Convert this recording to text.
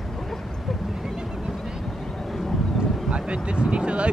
Hij vindt het niet zo leuk.